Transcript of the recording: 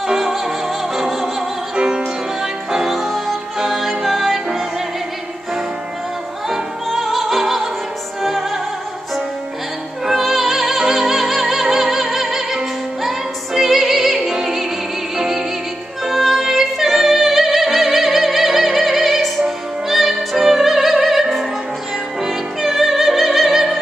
All who are called by my name will humble themselves and pray and seek my face and turn from their wicked.